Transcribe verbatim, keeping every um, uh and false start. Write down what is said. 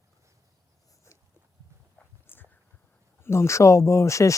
ধ্বংস অবশেষ।